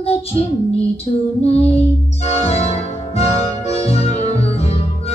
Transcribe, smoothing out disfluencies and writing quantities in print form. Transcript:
The chimney tonight.